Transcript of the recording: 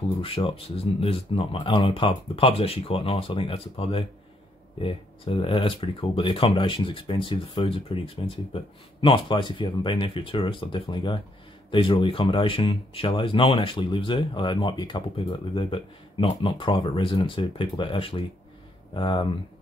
Little shops. There's not much. Oh no, pub. The pub's actually quite nice. I think that's the pub there. Yeah, so that's pretty cool. But the accommodation's expensive. The foods are pretty expensive. But nice place if you haven't been there. If you're a tourist, I'd definitely go. These are all the accommodation chalets. No one actually lives there. There might be a couple of people that live there, but not private residents. They're people that actually